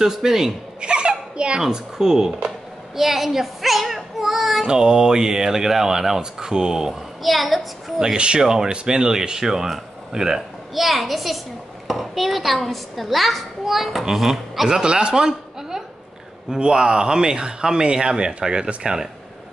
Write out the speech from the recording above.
Still spinning. Yeah. That one's cool. Yeah, and your favorite one. Oh yeah, look at that one. That one's cool. Yeah, it looks cool. Like a shoe, huh? When it spins, like a shoe, huh? Look at that. Yeah, this is your favorite. That one's the last one. Mm-hmm. Is that the last one? Uh-huh. Wow. How many have here, Tiger? Let's count it.